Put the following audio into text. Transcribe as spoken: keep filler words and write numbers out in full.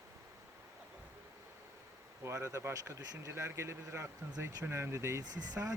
Bu arada başka düşünceler gelebilir aklınıza, hiç önemli değil. Siz sadece